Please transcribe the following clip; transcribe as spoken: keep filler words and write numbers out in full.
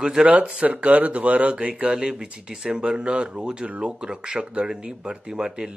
ગુજરાત સરકાર દ્વારા ગઈકાલે બીજી ડિસેમ્બરના રોજ લોકરક્ષક દળની ભરતી માટે.